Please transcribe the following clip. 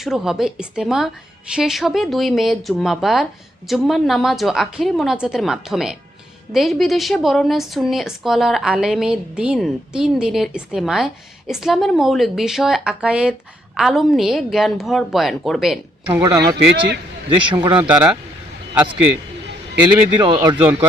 শুরু হবে ইজতেমা, শেষ হবে 2 মে জুম্মাবার জুম্মার নামাজ ও আখেরি মোনাজাতের মাধ্যমে। দেশ বিদেশে বরণের সুন্নি স্কলার আলেমে দিন 3 দিনের ইজতেমায় ইসলামের মৌলিক বিষয় আকায়েদ আলম নিয়ে জ্ঞানভর বয়ান করবেন। সংগঠন আমরা পেয়েছি, যে সংগঠনের দ্বারা আজকে এলেমে দিন অর্জন করা।